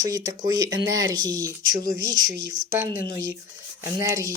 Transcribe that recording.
Такої енергії, чоловічої, впевненої енергії.